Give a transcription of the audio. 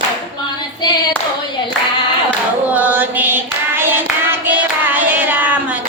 પણ છે રોયલા. વહુઓને કાંઈ ના કહેવાય રામ.